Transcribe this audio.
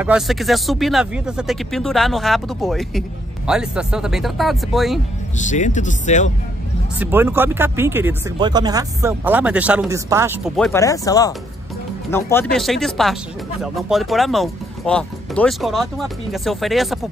Agora, se você quiser subir na vida, você tem que pendurar no rabo do boi. Olha, a situação tá bem tratada esse boi, hein? Gente do céu. Esse boi não come capim, querido. Esse boi come ração. Olha lá, mas deixaram um despacho pro boi, parece? Olha lá, ó. Não pode mexer em despacho, gente do céu. Não pode pôr a mão. Ó, dois corotes e uma pinga. Você ofereça pro